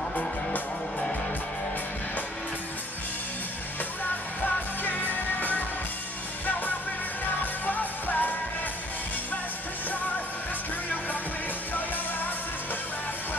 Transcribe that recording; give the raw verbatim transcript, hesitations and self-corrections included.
Rest assured, the screw you complete, so your ass is blue and